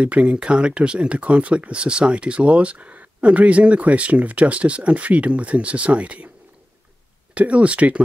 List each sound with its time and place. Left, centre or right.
0.0 s speech: right
7.3 s speech: right